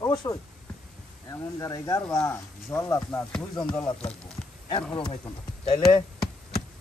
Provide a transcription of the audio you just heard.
অবশ্যই। এমন গারে গারবা জল্লাত না, দুইজন জল্লাত লাগবো, এর হলো হয়তো না। তাইলে।